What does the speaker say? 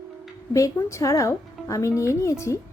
বেগুন ছাড়াও আমি নিয়ে নিয়েছি।